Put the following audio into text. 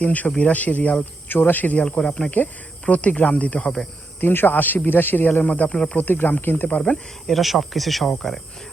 382 Real 84 Real করে আপনাকে প্রতি গ্রাম দিতে হবে। 380-82 রিয়ালের মধ্যে আপনারা প্রতি গ্রাম কিনতে পারবেন, এটা সব কিছু সহকারে।